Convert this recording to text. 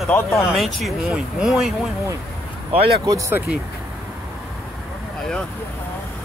Totalmente ruim, ruim, ruim, ruim. Olha a cor disso aqui. Aí, ó.